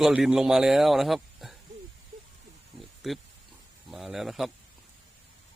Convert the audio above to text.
ก็ลินลงมาแล้วนะครับ ตึ๊บ มาแล้วนะครับ